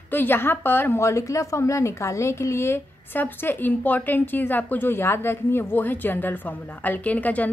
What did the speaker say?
तो यहाँ पर मॉलिक्यूलर फार्मूला निकालने के लिए सबसे इम्पॉर्टेंट चीज़ आपको जो याद रखनी है वो है general formula. Alkane का